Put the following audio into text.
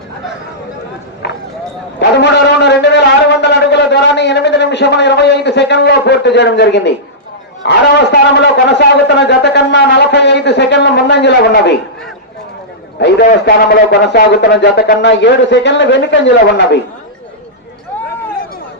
13వ round 2600 అడుగుల దూరాన్ని 8 నిమిషముల 25 సెకండ్లో పూర్తి చేయడం జరిగింది. ఆరవ స్థానంలో కొనసాగుతున్న జత కన్నా 45 సెకండ్ల ముందంజలో ఉన్నవి. ఐదవ స్థానంలో కొనసాగుతున్న జత కన్నా 7 సెకండ్లు వెనుకంజలో ఉన్నవి.